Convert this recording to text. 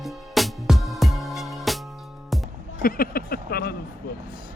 사라졌어.